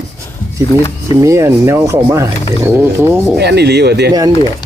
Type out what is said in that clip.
สิมีอันแนวเข้ามาหาเด้ โอ้โห แม่นอีหลีวะติ แม่นเดียว